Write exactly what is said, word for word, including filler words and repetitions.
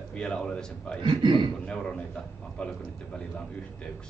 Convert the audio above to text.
Vielä oleellisempaa ei ole paljonko neuroneita, vaan paljonko niiden välillä on yhteyksiä.